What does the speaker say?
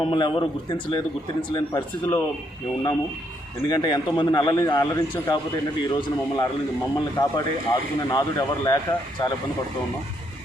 మమ్మల్ని ఎవరు గుర్తించలేని పరిస్థితిలో మేము ఉన్నాము. ఎందుకంటే ఎంతోమందిని అలరించాం. కాకపోతే ఏంటంటే ఈ రోజున మమ్మల్ని కాపాడి ఆదుకునే నాదుడు ఎవరు లేక చాలా ఇబ్బంది పడుతూ ఉన్నాం.